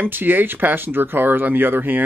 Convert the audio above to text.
MTH passenger cars, on the other hand,